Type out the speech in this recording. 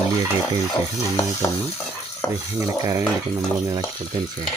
ഉള്ളിയൊക്കെ ഇട്ടതിന് ശേഷം നന്നായിട്ടൊന്ന് ഇങ്ങനെ കരഞ്ഞെടുത്ത് നമ്മളൊന്ന് ഇളക്കി കൊടുത്തതിന് ശേഷം.